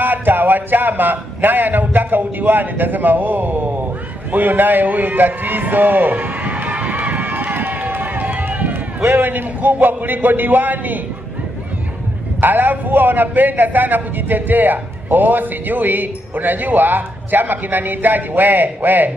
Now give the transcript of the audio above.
Kata wa chama naye anautaka udiwani, nitasema oh, huyu naye huyu tatizo. Wewe ni mkubwa kuliko diwani. Alafu huwa wanapenda sana kujitetea, oh, sijui unajua chama kinanihitaji. We.